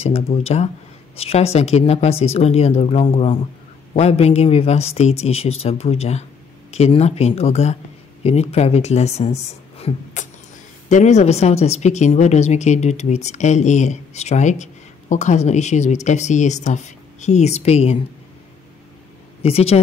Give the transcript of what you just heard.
In Abuja, strikes and kidnappers is only on the long run. Why bringing Rivers State issues to Abuja? Kidnapping, Oga, you need private lessons. The enemies of the South are speaking. What does Wike do with LA strike? Work has no issues with FCA staff. He is paying. The teachers.